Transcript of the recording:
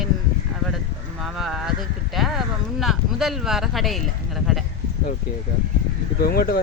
அவட அதுக்கிட்ட முதல் வார கடை இல்லை எங்களோட கடை. ஓகே அக்கா. இப்போ உங்கள்கிட்ட.